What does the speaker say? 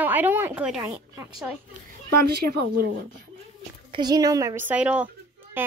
I don't want glitter on it, actually. But I'm just gonna put a little bit. Because you know my recital.